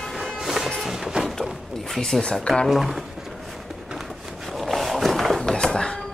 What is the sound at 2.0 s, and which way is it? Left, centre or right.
Speech, centre.